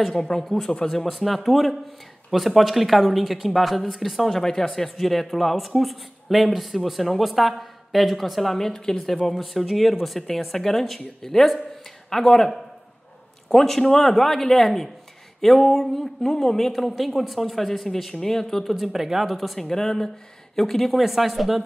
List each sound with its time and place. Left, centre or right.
0.1 s speech: centre
0.7 s speech: centre
1.0 s speech: centre
4.4 s speech: centre
13.5 s speech: centre
18.8 s speech: centre
19.6 s speech: centre